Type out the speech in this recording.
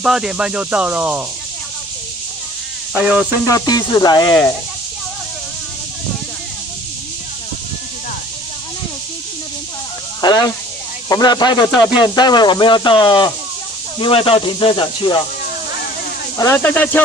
8点半就到了。哎呦，森哥第一次来哎。好来，我们来拍个照片，待会我们要到另外到停车场去哦。好了，大家翘。